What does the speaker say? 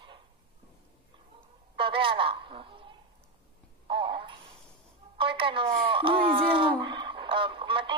ꯗꯥ ꯗꯌꯥꯅ? ꯑꯣ, ꯑꯣ꯫ ꯍꯣꯏ, ꯀꯩꯅꯣ, ꯅꯣꯛꯏꯁꯦ ꯌꯦꯡꯉꯣ꯫ ꯃꯇꯦꯛ।